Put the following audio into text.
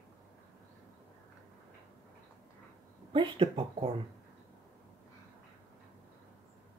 Where's the popcorn?